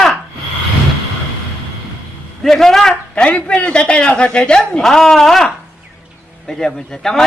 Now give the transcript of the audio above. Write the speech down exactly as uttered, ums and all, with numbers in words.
દેખો ના. કઈ રીતે જતા રહ્યા છો છે એમ ને? હા હા. બરાબર છે. તમારે.